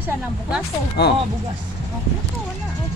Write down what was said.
Siya ng bugas. Oh. Oh, bugas. Oh, puto wala.